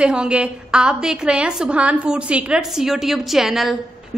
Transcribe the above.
होंगे। आप देख रहे हैं Subhan food secrets YouTube channel.